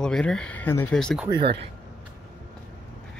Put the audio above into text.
Elevator, and they face the courtyard.